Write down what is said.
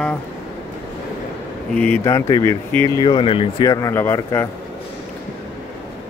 Y Dante y Virgilio en el infierno en la barca.